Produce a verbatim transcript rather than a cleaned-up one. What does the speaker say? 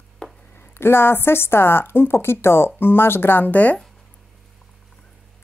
La cesta un poquito más grande.